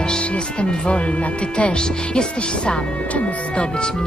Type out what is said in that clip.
Jestem wolna, ty też. Jesteś sam. Czemu zdobyć mnie?